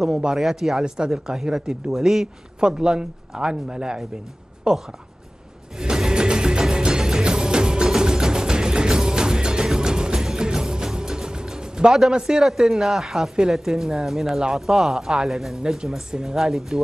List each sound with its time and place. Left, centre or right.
0.0 s speech: centre
0.8 s speech: centre
5.8 s music: centre
12.1 s speech: centre